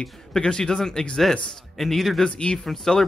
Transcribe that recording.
because she doesn't exist, and neither does Eve from Stellar.